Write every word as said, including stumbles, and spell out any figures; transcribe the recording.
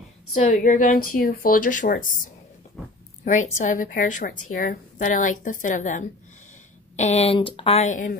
So you're going to fold your shorts, right? So I have a pair of shorts here that I like the fit of them, and I am